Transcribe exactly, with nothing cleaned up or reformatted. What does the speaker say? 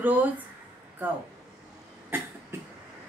Rose cow.